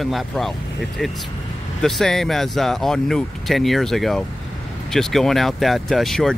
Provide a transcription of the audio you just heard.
In Lat Phrao. It's the same as On Nut 10 years ago, just going out that short